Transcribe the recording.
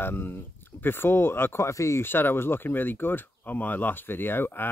Before, quite a few of you said I was looking really good on my last video.